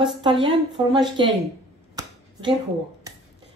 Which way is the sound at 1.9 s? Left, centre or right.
Centre.